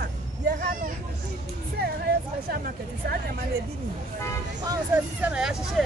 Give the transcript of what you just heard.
Yɛ ha no, sɛ yɛ ha yɛ special market, saa nneɛma no ebi ni. Wɔn sɛ na yɛahyehyɛ.